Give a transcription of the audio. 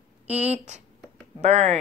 It burns.